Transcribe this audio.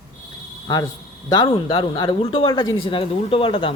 আর দারুণ দারুণ। আর উল্টো পাল্টা জিনিস না কিন্তু, উল্টো পাল্টা দাম।